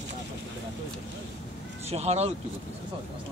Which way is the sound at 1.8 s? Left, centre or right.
Right.